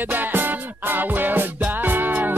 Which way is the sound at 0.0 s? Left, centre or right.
Right.